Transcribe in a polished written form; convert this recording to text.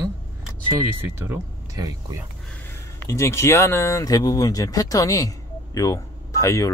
채워질 수 있도록 되어 있고요. 이제 기아는 대부분 이제 패턴이 요 다이얼.